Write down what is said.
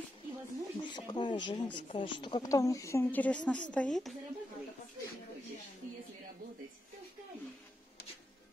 Мужская, женская. Что как-то у них все интересно стоит.